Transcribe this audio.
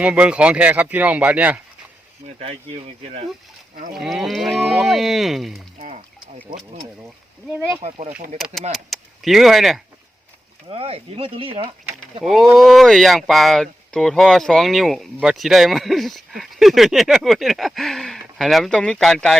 มาเบิ่งของแท้ครับพี่น้องบัดเนี่ย เมื่อตายกิ้วมันกินละ เอาไอ้ปลดมึง นี่ไม่ได้ ค่อยปลดเอาส้มเดี๋ยวก็ขึ้นมา ฝีมือใครเนี่ย เฮ้ยฝีมือตุลี่เนาะ โอ้ยย่างปลาตัวท่อ2 นิ้วบัดสิได้มา อยู่นี่นะกูนี่นะหันแล้วมันต้องมีการตาย